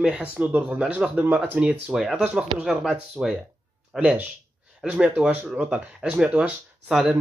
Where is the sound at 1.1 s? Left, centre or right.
Right.